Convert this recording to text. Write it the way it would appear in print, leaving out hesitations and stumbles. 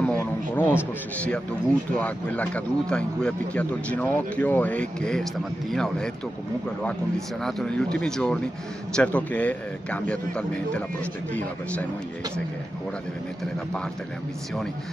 Non conosco se sia dovuto a quella caduta in cui ha picchiato il ginocchio e che stamattina ho letto comunque lo ha condizionato negli ultimi giorni. Certo che cambia totalmente la prospettiva per Simon Yates, che ora deve mettere da parte le ambizioni.